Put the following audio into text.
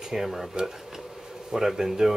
Camera, but what I've been doing.